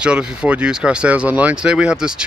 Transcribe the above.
Jonathan Ford Used Car Sales Online. Today we have this